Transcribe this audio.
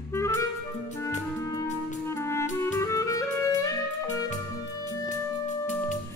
(no speech)